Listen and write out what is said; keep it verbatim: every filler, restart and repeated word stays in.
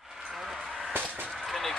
Kan ikke.